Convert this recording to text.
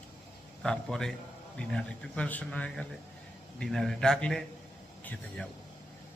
তারপরে ডিনারের প্রিপারেশন হয়ে গেলে ডিনারে ডাকলে খেতে যাব।